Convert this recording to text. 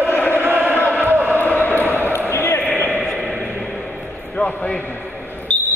Все, стоит.